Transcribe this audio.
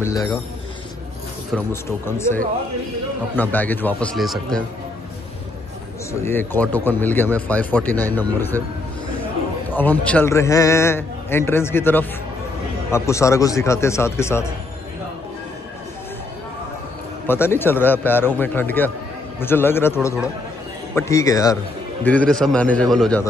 मिल जाएगा, तो फिर हम उस टोकन से अपना बैगेज वापस ले सकते हैं। सो ये एक और टोकन मिल गया हमें 549 नंबर से। तो अब हम चल रहे हैं एंट्रेंस की तरफ, आपको सारा कुछ दिखाते हैं साथ के साथ। पता नहीं चल रहा है पैरों में ठंड क्या, मुझे लग रहा है थोड़ा थोड़ा, पर ठीक है यार, धीरे धीरे सब मैनेजेबल हो जाता है।